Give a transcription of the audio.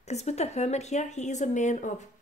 Because with the Hermit here, he is a man of